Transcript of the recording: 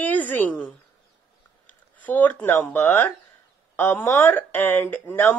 Amazing. Fourth number, Amar and